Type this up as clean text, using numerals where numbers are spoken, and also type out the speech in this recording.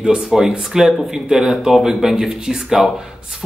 Do swoich sklepów internetowych, będzie wciskał swój